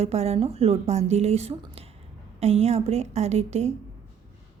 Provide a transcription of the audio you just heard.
પારાનો લોટ બાંધી લઈશું. અહીંયા આપણે આ રીતે.